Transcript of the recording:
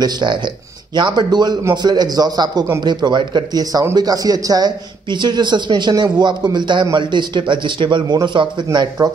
Tyre है। यहाँ पर dual muffler exhaust आपको कंपनी प्रोवाइड करती है। साउंड भी काफी अच्छा है। पीछे जो सस्पेंशन है वो आपको मिलता है multi step adjustable monoshock with Nitrox.